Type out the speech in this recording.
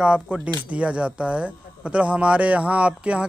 आपको डिश दिया जाता है। मतलब हमारे यहाँ, आपके यहाँ।